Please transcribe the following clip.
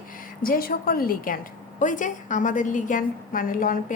যে সকল লিগ্যান্ড, ওই যে আমাদের লিগ্যান্ড মানে লন।